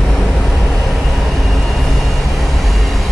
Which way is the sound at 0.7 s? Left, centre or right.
Centre.